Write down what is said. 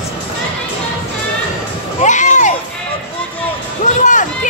Yes! Good one!